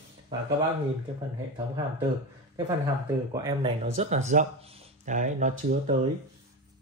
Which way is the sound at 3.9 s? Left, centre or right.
Centre.